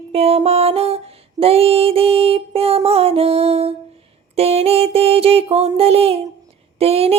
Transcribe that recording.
दैदीप्यमान, तेने तेजे कोंदले, तेने.